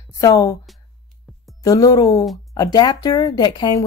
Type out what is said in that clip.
So the little adapter that came